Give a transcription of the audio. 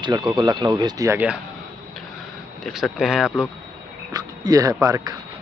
लड़कों को लखनऊ भेज दिया गया। देख सकते हैं आप लोग, ये है पार्क।